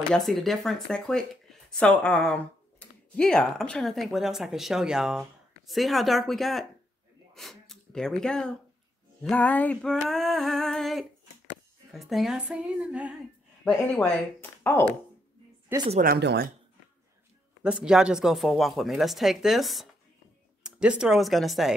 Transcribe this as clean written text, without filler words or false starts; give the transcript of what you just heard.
Y'all see the difference that quick? So, yeah, I'm trying to think what else I could show y'all. See how dark we got? There we go. Light bright. First thing I seen tonight. But anyway, oh, this is what I'm doing. Let's y'all just go for a walk with me. Let's take this. This throw is going to stay.